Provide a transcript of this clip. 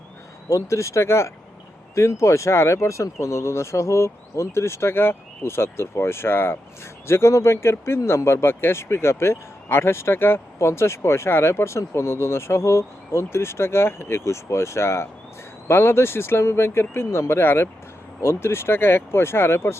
29 টাকা 3 পয়সা, 2.5% প্রণোদনা সহ 29 টাকা 75 পয়সা। যে কোনো ব্যাংকের পিন নাম্বার বা ক্যাশ পিক আপে 28 টাকা 50 পয়সা, 2.5% প্রণোদনা সহ 29 টাকা 21 পয়সা। বাংলাদেশ ইসলামী ব্যাংকের পিন নাম্বারে 29 টাকা 1 পয়সা, 2.5%